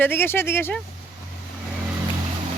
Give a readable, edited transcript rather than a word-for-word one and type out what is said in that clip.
এদিকে এসো, এদিকে এসো।